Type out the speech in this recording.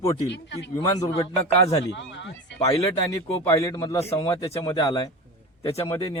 Report येईल की विमान दुर्घटना का झाली. पायलट आणि को पायलट मधला संवाद त्याच्यामध्ये आलाय. त्याच्यामध्ये.